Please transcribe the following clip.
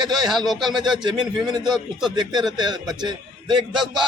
जो यहाँ लोकल में जो जमीन फमीन जो कुछ तो देखते रहते हैं बच्चे, तो एक 10 बार।